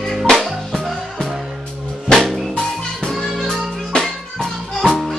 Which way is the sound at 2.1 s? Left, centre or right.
Centre.